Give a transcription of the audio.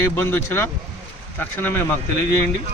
ఇబ్బంది వచ్చినా తక్షణమే మాకు తెలియజేయండి.